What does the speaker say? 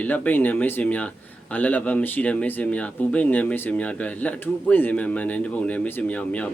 လက်ပိတ်နေမိတ်ဆွေများလက်လက်ပတ်မရှိတဲ့မိတ်ဆွေများပူပိတ်နေမိတ်ဆွေများအတွက်လက်အထူးပွင့်စေမဲ့မန်တိုင်းတစ်ပုံနဲ့မိတ်ဆွေများမြောက်။